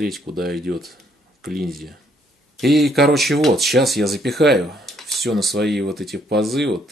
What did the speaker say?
Куда идет к линзе. И, короче, вот, сейчас я запихаю все на свои вот эти пазы, вот.